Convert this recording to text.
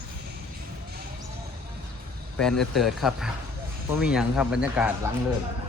แฟนเออเติร์ดครับ ว่ามีหยังครับบรรยากาศหลังเลิก